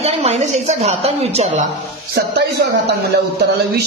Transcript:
ठिकाणी -1चा घातांक विचारला, 27वा घातांक म्हणल्या उत्तराला 20.